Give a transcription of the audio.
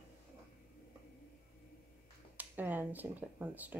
And seems like one string.